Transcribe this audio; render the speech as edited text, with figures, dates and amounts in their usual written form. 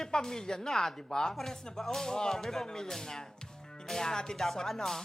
May pamilya na, di ba? Parehas na ba? Oo, parang Oo, may ganun. pamilya na. Hindi na natin dapat So ano?